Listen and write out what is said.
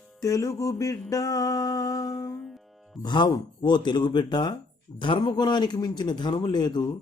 తెలుగు బిడ్డ. భావం: ఓ తెలుగు బిడ్డ, ధర్మగుణానికి మించిన ధనము లేదు.